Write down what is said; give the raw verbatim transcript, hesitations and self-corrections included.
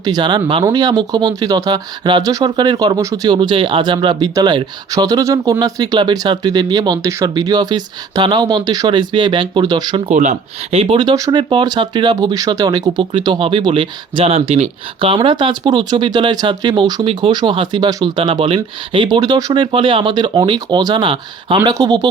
জানান, মাননীয় মুখ্যমন্ত্রী তথা রাজ্য সরকারের কর্মসূচি অনুযায়ী আজ আমরা বিদ্যালয়ের সতেরো জন কন্যাশ্রী ক্লাবের ছাত্রীদের নিয়ে মন্তেশ্বর বিডিও অফিস, থানা ও মন্তেশ্বর এসবিআই ব্যাংক পরিদর্শন করলাম। এই পরিদর্শনের পর ছাত্রীরা ভবিষ্যতে অনেক উপকৃত হবে বলে জানান তিনি। কামরা তাজপুর উচ্চ বিদ্যালয়ের ছাত্রী মৌসুমী ঘোষ ও হাসিবা সুলতানা বলেন, এই পরিদর্শনের ফলে আমাদের অনেক অজানা, আমরা খুব।